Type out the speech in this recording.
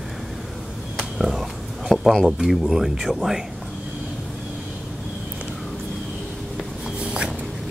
Hope all of you will enjoy.